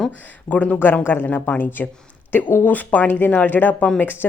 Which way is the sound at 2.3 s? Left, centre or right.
Left.